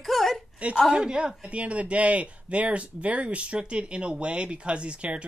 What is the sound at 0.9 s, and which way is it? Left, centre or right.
Speech, right.